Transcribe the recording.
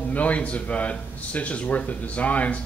Millions of stitches worth of designs.